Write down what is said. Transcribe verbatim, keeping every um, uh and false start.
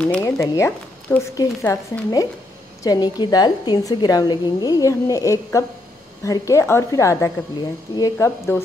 ये दलिया, तो उसके हिसाब से हमें चने की दाल तीन सौ ग्राम लगेंगी। ये हमने एक कप भर के और फिर आधा कप लिया है, तो ये कप दो।